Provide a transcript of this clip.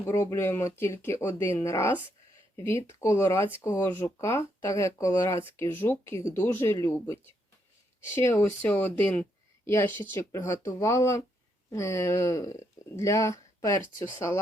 Оброблюємо тільки один раз від колорадського жука, так як колорадський жук їх дуже любить. Ще ось один ящичок приготувала для перцю салату.